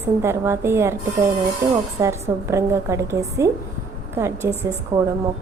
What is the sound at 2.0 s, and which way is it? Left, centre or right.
A woman's voice, centre.